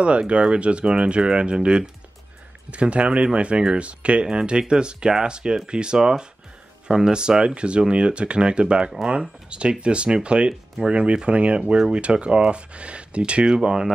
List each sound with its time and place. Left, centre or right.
0.0 s speech: right
13.5 s speech: centre